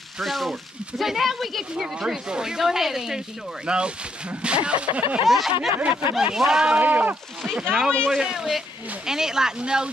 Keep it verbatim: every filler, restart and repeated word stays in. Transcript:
True story. So now we get to hear the true story. Go ahead, The true Angie. story. No. We go into it, and it like no.